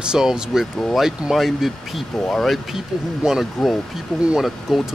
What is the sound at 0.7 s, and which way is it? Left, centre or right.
Speech, centre.